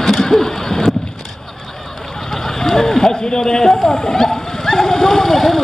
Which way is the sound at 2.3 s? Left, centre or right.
Centre.